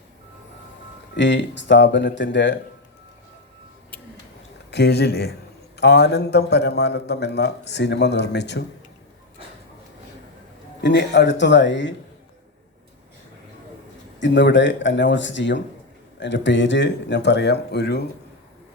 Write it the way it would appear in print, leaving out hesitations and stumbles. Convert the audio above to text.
ഈ സ്ഥാപനത്തിന്റെ കീഴിൽ ആനന്ദം പരമാനന്ദം എന്ന സിനിമ നിർമ്മിച്ചു. ഇനി അടുത്തതായി ഇന്നിവിടെ അനൗൺസ് ചെയ്യും. അതിന്റെ പേര് ഞാൻ പറയാം. ഒരു